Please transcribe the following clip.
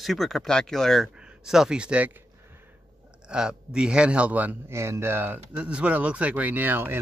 Super Craptacular selfie stick, the handheld one, and this is what it looks like right now. And